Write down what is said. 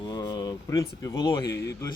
В принципі, вологі і.